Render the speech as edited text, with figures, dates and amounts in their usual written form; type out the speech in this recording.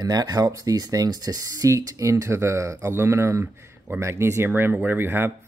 And that helps these things to seat into the aluminum or magnesium rim or whatever you have.